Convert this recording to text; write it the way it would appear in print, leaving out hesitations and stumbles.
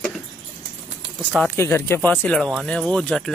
उस्ताद के घर के पास ही लड़वाने हैं वो जट।